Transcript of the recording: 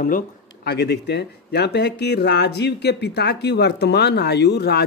हम लोग आगे देखते हैं। यहाँ पे है कि राजीव के पिता की वर्तमान आयु।